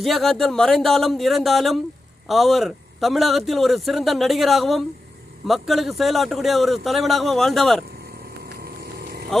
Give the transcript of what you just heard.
விஜயகாந்த் மறைந்தாலும் இறந்தாலும் அவர் தமிழகத்தில் ஒரு சிறந்த நடிகராகவும் மக்களுக்கு செயலாற்றக்கூடிய ஒரு தலைவனாகவும் வாழ்ந்தவர்.